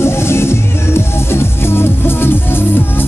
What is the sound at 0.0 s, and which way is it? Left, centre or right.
Music, left.